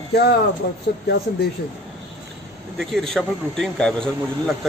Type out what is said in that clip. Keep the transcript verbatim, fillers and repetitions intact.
क्या सर, क्या संदेश है? देखिए, रिशफल रूटीन का है वैसे मुझे नहीं लगता।